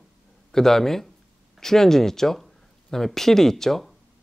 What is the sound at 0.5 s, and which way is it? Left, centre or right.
Speech, centre.